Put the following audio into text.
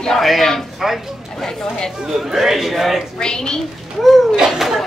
And Okay, go ahead. There you go. Rainey. 34.